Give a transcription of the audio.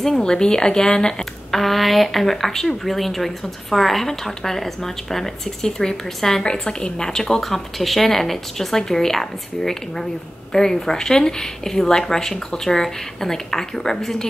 Using Libby again. I am actually really enjoying this one so far. I haven't talked about it as much, but I'm at 63%. It's like a magical competition and it's just like very atmospheric and very, very Russian. If you like Russian culture and like accurate representation.